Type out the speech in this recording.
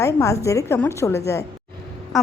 মাস দেড়েক আমার চলে যায়।